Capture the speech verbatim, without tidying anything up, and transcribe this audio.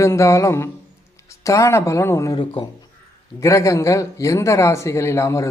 இருந்தாலும் ஸ்தான பலன் ஒன்று இருக்கும். கிரகங்கள் எந்த ராசிகளில் அமரு.